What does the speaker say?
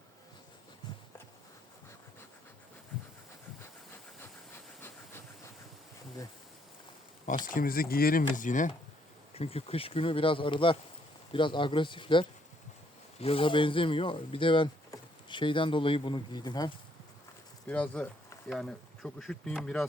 Şimdi maskemizi giyelim biz yine. Çünkü kış günü biraz arılar biraz agresifler. Yaza benzemiyor. Bir de ben şeyden dolayı bunu giydim hem. Biraz da yani çok üşütmeyeyim biraz.